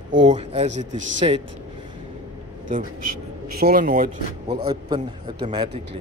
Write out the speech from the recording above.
Or as it is set, the solenoid will open automatically.